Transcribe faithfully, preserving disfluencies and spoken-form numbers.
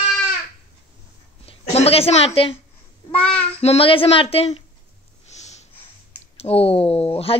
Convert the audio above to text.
मम्मा कैसे मारते हैं? मम्मा कैसे मारते हैं? ओ।